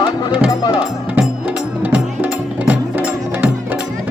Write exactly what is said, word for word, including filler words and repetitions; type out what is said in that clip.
हात सांभाळा.